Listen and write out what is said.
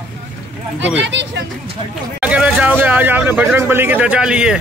क्या कहना चाहोगे, आज आपने बजरंग बली की ध्वजा ली है?